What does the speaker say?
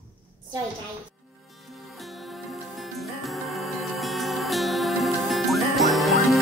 Sorry guys.